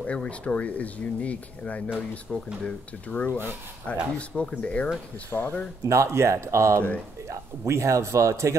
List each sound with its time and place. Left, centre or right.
0.0 s speech: left
2.3 s speech: centre
5.3 s speech: left
5.9 s a man's voice: right